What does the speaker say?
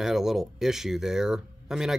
I had a little issue there. I mean, I